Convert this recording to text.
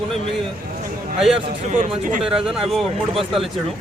మీ IR 64 మంచిగా ఉంటాయి రాజు అని అవి 3 బస్తాలు ఇచ్చాడు.